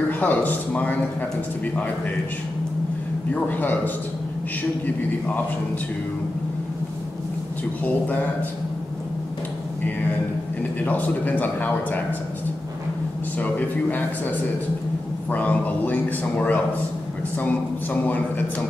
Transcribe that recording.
Your host, mine happens to be iPage, your host should give you the option to hold that, and it also depends on how it's accessed. So if you access it from a link somewhere else, like someone at some